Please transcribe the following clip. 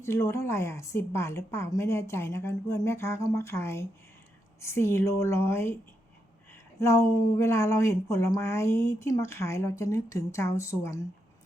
โลเท่าไหร่อ่ะ10 บาทหรือเปล่าไม่แน่ใจนะคะเพื่อนแม่ค้าเขามาขาย4 โล 100เราเวลาเราเห็นผลไม้ที่มาขายเราจะนึกถึงชาวสวน